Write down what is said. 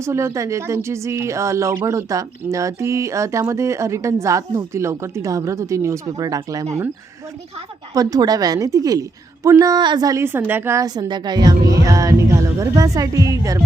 बसवले होते त्यांची जी लवबर्ड होता ती त्यामध्ये रिटर्न जात नव्हती लवकर, ती घाबरत होती न्यूजपेपर टाकलाय म्हणून. पण थोड्या वेळाने ती गेली. पुन्हा झाली संध्याकाळ. संध्याकाळी आम्ही निघालो गरब्यासाठी. गरबा.